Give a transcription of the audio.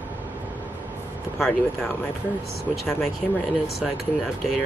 The party without my purse, which had my camera in it, so I couldn't update.